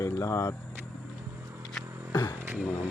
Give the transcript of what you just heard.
Lahat. Mga